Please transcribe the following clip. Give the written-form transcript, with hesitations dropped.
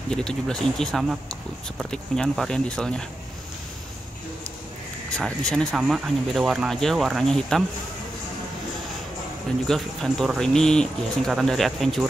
Jadi 17 inci sama seperti kepunyaan varian dieselnya. Desainnya sama, hanya beda warna aja, warnanya hitam. Dan juga Venturer ini ya singkatan dari Adventure.